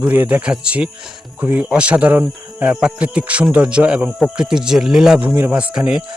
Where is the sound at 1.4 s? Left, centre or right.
Right; by 5.2 s centre.